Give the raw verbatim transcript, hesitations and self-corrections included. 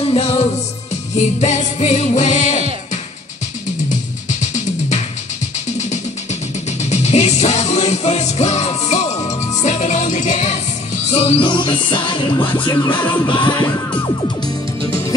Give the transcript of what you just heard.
Knows he best beware. He's traveling first class, stepping on the gas. So move aside and watch him right on by.